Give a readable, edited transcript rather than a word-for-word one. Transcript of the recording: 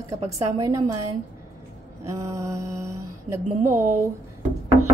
Kapag summer naman, nagmo-mow.